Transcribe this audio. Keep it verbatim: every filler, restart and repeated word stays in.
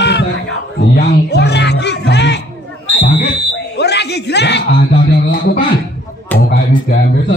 Yang pertama bangkit. Ya, ada yang dilakukan. Oke, ini D M B C.